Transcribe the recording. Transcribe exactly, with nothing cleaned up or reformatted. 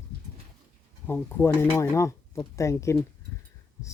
ห้องครัวน้อยๆเนาะตกแต่งกิน.